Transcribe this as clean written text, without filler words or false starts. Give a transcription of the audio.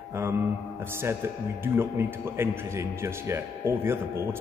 have said that we do not need to put entries in just yet. All the other boards,